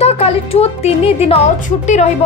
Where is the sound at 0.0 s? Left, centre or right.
Centre.